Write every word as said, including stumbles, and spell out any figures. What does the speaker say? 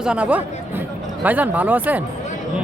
জানাবো। ভাইজান, ভালো আছেন?